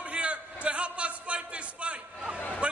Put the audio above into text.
Here to help us fight this fight. But